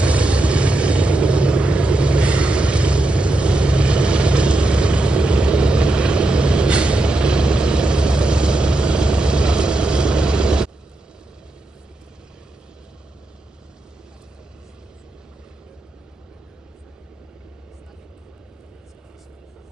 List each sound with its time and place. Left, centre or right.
0.0 s vehicle: right